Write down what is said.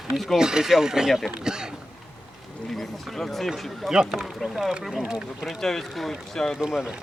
Військову присягу прийняти. Сержант Сімченко. До прийняття військової присяги до мене.